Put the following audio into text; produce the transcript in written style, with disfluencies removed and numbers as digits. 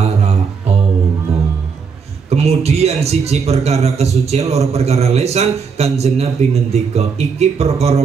Omong. Kemudian siji perkara kesucian, loro perkara lesan. Kanjeng Nabi ngendika, iki perkara.